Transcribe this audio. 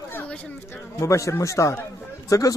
مُبشر مُشتاق۔ مُبشر مُشتاق۔ ژٕ کٔژ؟